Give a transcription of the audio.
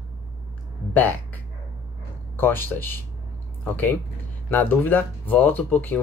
Back. Costas. Ok? Na dúvida, volta um pouquinho.